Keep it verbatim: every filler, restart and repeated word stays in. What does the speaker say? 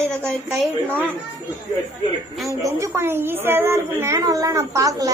இதை கழட்டணும். எனக்கு தெரிஞ்சு கொஞ்சம் ஈஸியாக தான் இருக்குது. மேனுவல்லாம் நான் பார்க்கல.